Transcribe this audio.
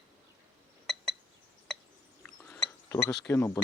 Трохи скину, бо